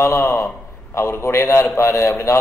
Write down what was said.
அவர் கூடயே தான் இருப்பார் அப்படின்னா.